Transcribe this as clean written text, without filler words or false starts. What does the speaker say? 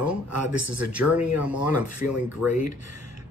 This is a journey I'm on. I'm feeling great.